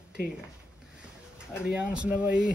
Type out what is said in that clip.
ठीक है। रियांश ने भाई।